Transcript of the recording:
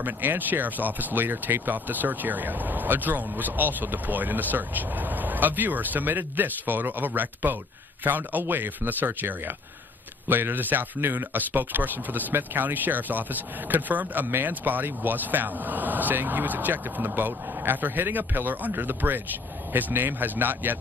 And Sheriff's Office later taped off the search area. A drone was also deployed in the search. A viewer submitted this photo of a wrecked boat found away from the search area. Later this afternoon, a spokesperson for the Smith County Sheriff's Office confirmed a man's body was found, saying he was ejected from the boat after hitting a pillar under the bridge. His name has not yet